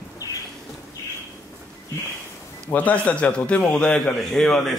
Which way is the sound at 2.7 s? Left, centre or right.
Left.